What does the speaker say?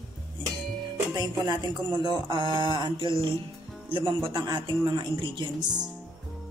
Ayan. Antayin po natin kumulo until lumambot ang ating mga ingredients.